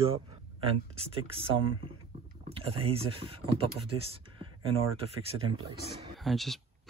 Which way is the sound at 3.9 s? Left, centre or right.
Centre.